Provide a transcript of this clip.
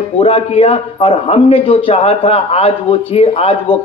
पूरा किया और हमने जो चाहा था आज वो चीज, आज वो।